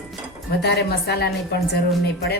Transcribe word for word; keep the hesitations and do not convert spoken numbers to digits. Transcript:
વધારે મસાલાની પણ જરૂર નહીં પડે.